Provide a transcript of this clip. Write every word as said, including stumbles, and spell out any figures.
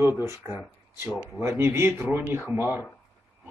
Лёдушка цёпла, ні вітру, ні хмар.